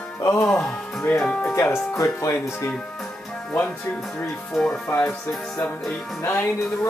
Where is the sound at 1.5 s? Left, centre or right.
Left.